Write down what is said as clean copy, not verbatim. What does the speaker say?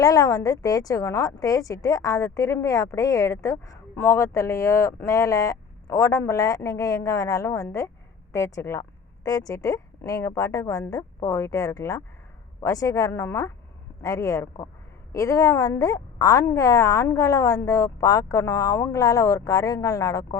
இலையில வந்து தேய்ச்சிக்கணும். தேய்ச்சிட்டு அதை திரும்பி அப்படியே எடுத்து முகத்துலையோ மேலே உடம்புல நீங்கள் எங்கே வேணாலும் வந்து தேய்ச்சிக்கலாம். தேய்ச்சிட்டு நீங்கள் பாட்டுக்கு வந்து போயிட்டே இருக்கலாம். வசீகரணமாக நிறைய இருக்கும். இதுவே வந்து ஆண்களை வந்து பார்க்கணும், அவங்களால ஒரு காரியங்கள் நடக்கும்.